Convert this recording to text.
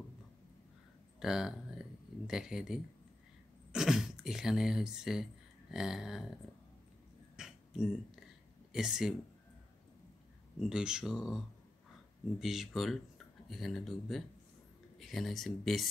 টা দেখাই দিই। এখানে হচ্ছে এসি 220 ভোল্ট এখানে ঢুকবে। এখানে হচ্ছে বেসিক।